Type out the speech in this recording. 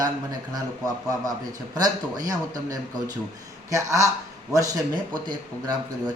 મને ઘણા લોકો આપવામાં આવે છે, પરંતુ અહીંયા હું તમને એમ કહું છું કે આ વર્ષે મેં પોતે એક પ્રોગ્રામ કર્યો.